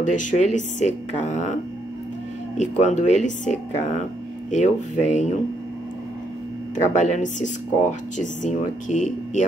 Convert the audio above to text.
Eu deixo ele secar e quando ele secar, eu venho trabalhando esses cortezinhos aqui e